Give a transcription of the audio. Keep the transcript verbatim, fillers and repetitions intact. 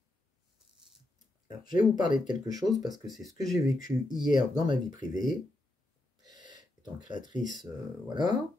Alors, je vais vous parler de quelque chose parce que c'est ce que j'ai vécu hier dans ma vie privée. Étant créatrice, euh, voilà.